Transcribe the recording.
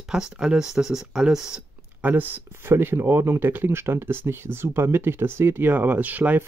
Passt alles, das ist alles völlig in Ordnung. Der Klingenstand ist nicht super mittig, das seht ihr, aber es schleift.